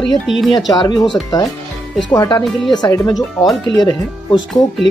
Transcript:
ये 3 या 4 भी हो सकता है। इसको हटाने के लिए साइड में जो ऑल क्लियर है उसको क्लिक।